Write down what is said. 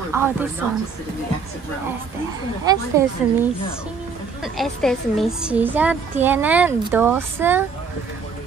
Oh, this one. Este es mi silla. Este es mi silla. Tiene dos.